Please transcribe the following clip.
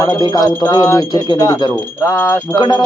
ಮಾಡಬೇಕಾಗುತ್ತದೆ ಎಂದು ಎಚ್ಚರಿಕೆ ನೀಡಿದರು. ಮುಖಂಡರಾದ.